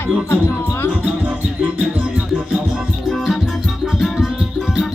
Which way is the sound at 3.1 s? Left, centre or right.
Centre.